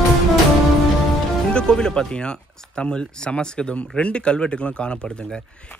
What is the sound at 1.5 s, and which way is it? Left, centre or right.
Speech, centre.